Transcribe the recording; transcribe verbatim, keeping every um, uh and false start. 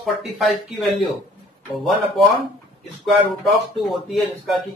forty five की value one upon square root of two होती है, जिसका कि।